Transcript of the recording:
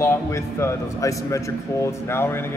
A lot with those isometric holds. Now we're gonna get